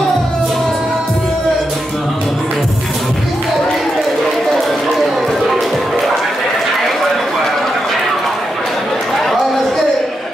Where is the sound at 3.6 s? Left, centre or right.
Centre.